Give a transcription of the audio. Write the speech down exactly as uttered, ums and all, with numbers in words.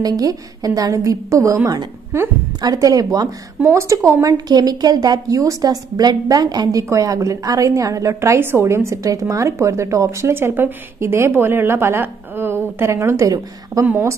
ഉണ്ടെങ്കിൽ എന്താണ്? വിപ്പ് വേം ആണ്. അടുത്തയിലേക്ക് പോവാം. Most common chemical that used as blood bank anticoagulant അറിയുന്നതാണല്ലോ, try sodium citrate. മാറിപ്പോരുത് കേട്ടോ, ഓപ്ഷനിൽ ചിലപ്പം ഇതേപോലെയുള്ള പല ഉത്തരങ്ങളും തരും. അപ്പം മോസ്റ്റ്